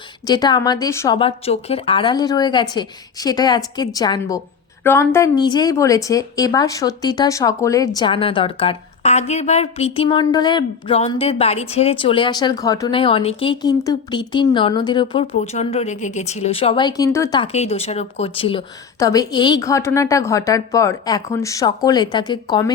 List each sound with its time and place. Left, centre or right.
0.3 s a woman's voice: centre